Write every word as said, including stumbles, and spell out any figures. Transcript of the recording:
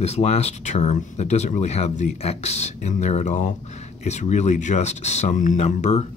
This last term that doesn't really have the x in there at all. It's really just some number.